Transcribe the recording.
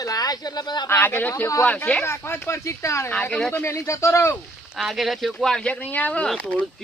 લાયા છે એટલે બધા આગળ ઠેકો આવશે. રાખવા જ પડશે તાણે. આગળ હું તો મેલીને જતો રહું. આગળ ઠેકો આવશે કે નહીં આવે? થોડું.